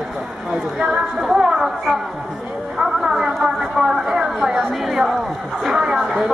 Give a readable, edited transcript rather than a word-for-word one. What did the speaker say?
Ja lähtövuorossa Australian paimenkoira Elsa ja Mirja Rajan.